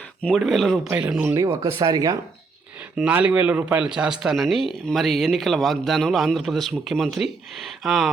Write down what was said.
3,000 రూపాయల నుండి ఒక్కసారిగా 4,000 రూపాయలు చేస్తానని మరి ఎన్నికల వాగ్దానంలో ఆంధ్రప్రదేశ్ ముఖ్యమంత్రి.